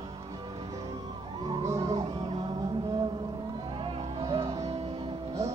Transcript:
Go away from my window.